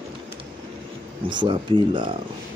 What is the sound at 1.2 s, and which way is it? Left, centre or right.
Speech, right.